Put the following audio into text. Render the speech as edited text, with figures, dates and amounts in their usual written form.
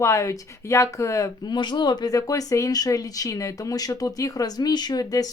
Як, можливо, під якоюсь іншою лічиною, тому що тут їх розміщують десь.